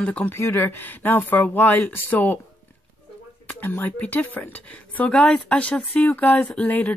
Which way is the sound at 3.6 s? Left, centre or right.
Left.